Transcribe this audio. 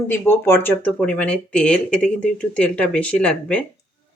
দিব পর্যাপ্ত পরিমাণে তেল, এতে কিন্তু একটু তেলটা বেশি লাগবে।